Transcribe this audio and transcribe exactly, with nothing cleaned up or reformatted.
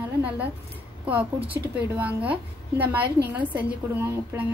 நல்லா குடிச்சிட்டு போயிடுவாங்க. இந்த மாதிரி நீங்களும் செஞ்சு கொடுங்க உங்கள் பிள்ளைங்க.